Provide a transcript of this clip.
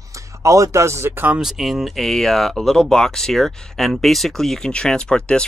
All it does is it comes in a little box here, and basically you can transport this.